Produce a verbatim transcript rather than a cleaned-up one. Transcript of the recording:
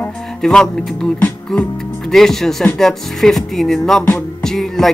They want me to put good conditions, and that's fifteen in number. G like.